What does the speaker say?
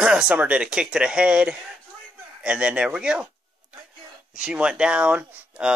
Summer did a kick to the head, and then there we go. She went down.